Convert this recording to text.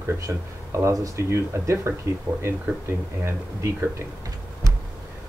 Encryption allows us to use a different key for encrypting and decrypting.